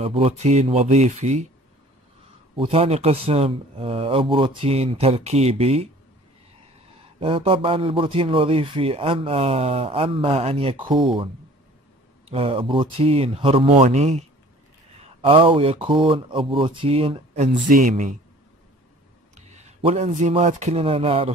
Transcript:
بروتين وظيفي، وثاني قسم بروتين تركيبي. طبعا البروتين الوظيفي أما أن يكون بروتين هرموني أو يكون بروتين إنزيمي. والإنزيمات كلنا نعرف.